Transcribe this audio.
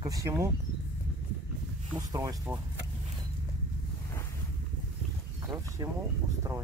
Ко всему устройству. Ко всему устройству.